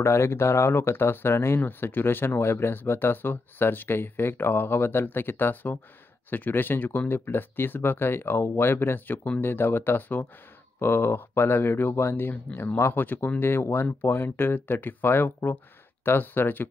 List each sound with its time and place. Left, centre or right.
0.0 s speech: left
1.6 s speech: left
10.8 s speech: left